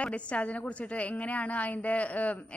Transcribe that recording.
ഡിസ്ചാർജിനെ കുറിച്ചിട്ട് എങ്ങനെയാണ് അതിൻ്റെ.